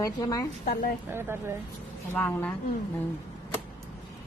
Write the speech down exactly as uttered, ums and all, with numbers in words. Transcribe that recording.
ใช่ไหม ตัดเลย เออตัดเลย ระวังนะ อืม หนึ่ง